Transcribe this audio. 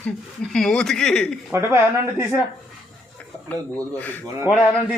మూతికి. పట్టుపో, ఏమన్నా తీసిరా. కూడా ఏమన్నా.